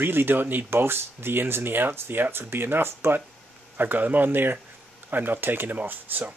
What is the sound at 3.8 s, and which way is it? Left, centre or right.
Speech, right.